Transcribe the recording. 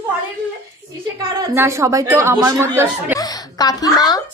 না সবাই তো আমার মতো। কাকিমা।